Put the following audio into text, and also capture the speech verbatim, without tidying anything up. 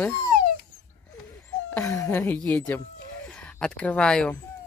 Едем. Открываю.